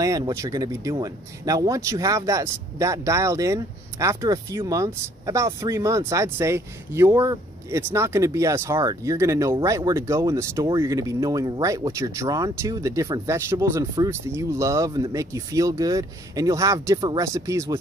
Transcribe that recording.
What you're going to be doing. Now, once you have that dialed in, after a few months, about 3 months, I'd say, it's not going to be as hard. You're going to know right where to go in the store. You're going to be knowing right what you're drawn to, the different vegetables and fruits that you love and that make you feel good. And you'll have different recipes with